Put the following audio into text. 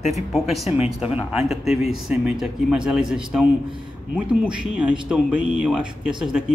Teve poucas sementes, tá vendo? Ainda teve semente aqui, mas elas estão muito murchinhas, estão bem, eu acho que essas daqui.